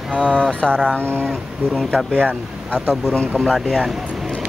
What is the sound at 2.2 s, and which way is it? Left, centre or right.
Speech, right.